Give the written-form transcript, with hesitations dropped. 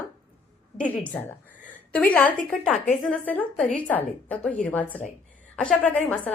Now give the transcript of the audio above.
Delete झाला. तुम्ही लाल तिखट टाकायचं नसेल ना तरी चालेल, तर तो हिरवाच राहील. अशा प्रकारे मसाला.